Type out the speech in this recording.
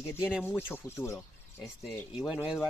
Que tiene mucho futuro. Y bueno, Edward.